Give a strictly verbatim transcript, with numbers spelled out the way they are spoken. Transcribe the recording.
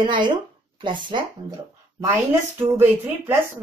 என்ன ஆயிரும்? பிளஸ்ல வந்துடும். Minus two by three plus.